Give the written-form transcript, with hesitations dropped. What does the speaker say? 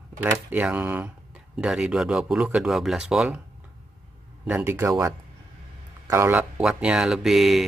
LED yang dari 220 ke 12 volt dan 3 watt. Kalau wattnya lebih